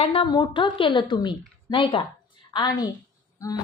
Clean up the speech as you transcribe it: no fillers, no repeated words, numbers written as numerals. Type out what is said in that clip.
त्यांना मोठं केलं तुम्ही, नाही का? आणि.